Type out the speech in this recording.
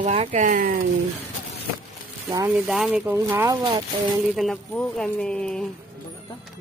Hawakan. Dami-dami kong hawak. Kaya nandito na po kami.